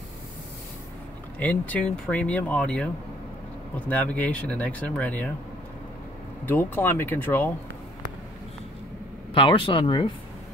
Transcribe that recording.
Entune premium audio with navigation and XM radio, dual climate control, power sunroof.